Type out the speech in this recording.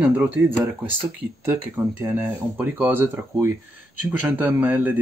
Andrò a utilizzare questo kit che contiene un po' di cose, tra cui 500 ml di